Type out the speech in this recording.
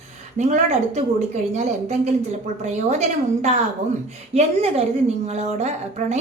നിങ്ങളോടടുത്ത് കൂടിക്കഴിഞ്ഞാൽ എന്തെങ്കിലും ചിലപ്പോൾ പ്രയോജനമുണ്ടാകും എന്ന് കരുതി നിങ്ങളോട് പ്രണയം.